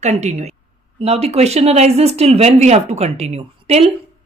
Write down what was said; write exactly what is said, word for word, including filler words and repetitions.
Continue. Now the question arises, till when we have to continue? Till